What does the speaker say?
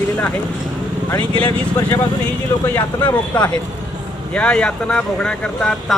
दिलेला आहे आणि गेल्या 20 वर्षापासून ही जी लोक यातना भोगत आहेत, या यातना भोगण्याकरता.